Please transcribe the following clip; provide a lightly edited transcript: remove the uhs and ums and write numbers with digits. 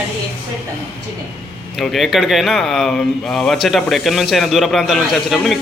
Ready చేసి పెడతాము chicken. Okay, ఎక్కడికైనా వచ్చేటప్పుడు, ఎక్కడి నుంచి అయినా దూర ప్రాంతాల నుంచి వచ్చేటప్పుడు మీకు.